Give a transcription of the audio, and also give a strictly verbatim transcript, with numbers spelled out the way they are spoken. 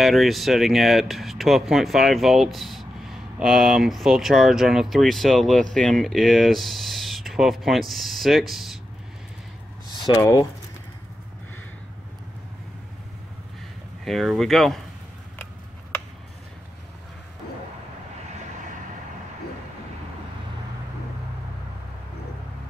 Battery is sitting at twelve point five volts. Um, full charge on a three cell lithium is twelve point six. So here we go.